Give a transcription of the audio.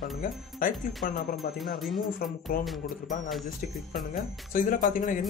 பண்ணுங்கள். Right click பண்ண அப்புறம் பார்த்தீங்கன்னா ரிமூவ் ஃப்ரம் க்ரோம்னு கொடுத்துருப்பாங்க. அதை ஜஸ்ட் கிளிக் பண்ணுங்கள். ஸோ இதில் பார்த்தீங்கன்னா என்ன